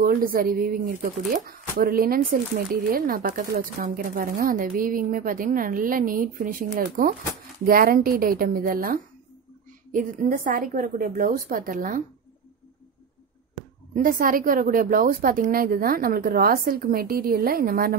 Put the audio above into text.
Gold சரி weaving இருக்கக்கூடிய ஒரு linen silk material நான் பக்கத்தில் வச்சு காமிக்கிறேன் பாருங்க. அந்த வீவிங்குமே பார்த்தீங்கன்னா நல்ல நீட் ஃபினிஷிங்கில் இருக்கும். கேரண்டீட் ஐட்டம் இதெல்லாம். இது இந்த சாரிக்கு வரக்கூடிய ப்ளவுஸ் பார்த்துடலாம். இந்த சாரிக்கு வரக்கூடிய ப்ளவுஸ் பார்த்தீங்கன்னா இதுதான். நம்மளுக்கு ரா சில்க் மெட்டீரியலில் இந்த மாதிரி.